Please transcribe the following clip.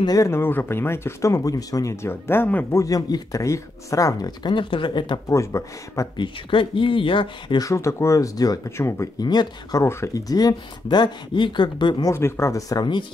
Наверное, вы уже понимаете, что мы будем сегодня делать. Да, мы будем их троих сравнивать. Конечно же, это просьба подписчика, и я решил такое сделать. Почему бы и нет? Хорошая идея, да, и как бы можно их, правда, сравнить.